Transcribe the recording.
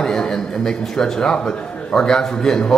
And make them stretch it out. But our guys were getting